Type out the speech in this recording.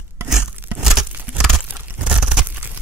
(no speech)